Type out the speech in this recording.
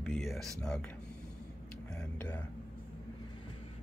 Be snug. And.